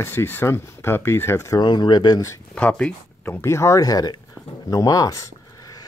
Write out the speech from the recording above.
I see some puppies have thrown ribbons. Puppy, don't be hard-headed. No mas.